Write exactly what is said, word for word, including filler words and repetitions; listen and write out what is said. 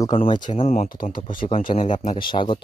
Welcome to my channel মন্ত্রতন্ত্র প্রশিক্ষণ চ্যানেলে আপনাকে স্বাগত।